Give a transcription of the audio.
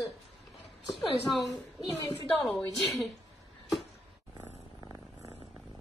基本上面面俱到了，我已经。